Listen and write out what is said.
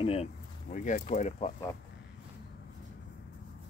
In. We got quite a putt left.